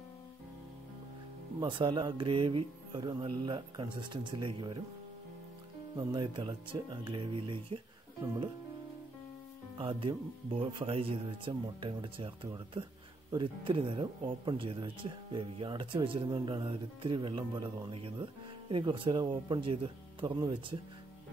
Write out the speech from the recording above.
Masala gravy ഒരു നല്ല കൺസിസ്റ്റൻസിലേക്ക് വരും. നന്നായി തിളച്ച് ആ ഗ്രേവിയിലേക്ക് നമ്മൾ ആദ്യം ഫ്രൈ ചെയ്ത് വെച്ച മുട്ടയും കൂടി ചേർത്ത് കൊടുത്ത് ഒരിത്തിരി നേരം ഓപ്പൺ ചെയ്ത് വെച്ച് വേവിക്കുക. അടച്ച് വെച്ചിരുന്നതുകൊണ്ടാണ് അതൊരിത്തിരി വെള്ളം പോലെ തോന്നിക്കുന്നത്. ഇനി കുറച്ച് നേരം ഓപ്പൺ ചെയ്ത് തുറന്ന് വെച്ച്.